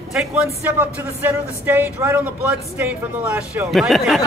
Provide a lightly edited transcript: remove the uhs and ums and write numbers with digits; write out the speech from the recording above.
Take one step up to the center of the stage, right on the blood stain from the last show. Right there.